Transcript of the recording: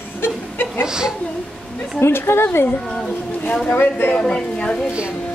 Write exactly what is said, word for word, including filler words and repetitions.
Um de cada vez, né? É o edema. Ela é edema.